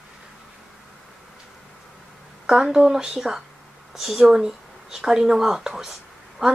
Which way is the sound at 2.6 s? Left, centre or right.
Centre.